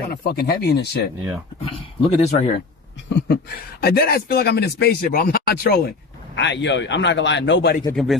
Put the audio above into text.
Kind of fucking heavy in this shit. Yeah. Look at this right here. I dead ass feel like I'm in a spaceship, bro. I'm not trolling. Yo, I'm not gonna lie. Nobody could convince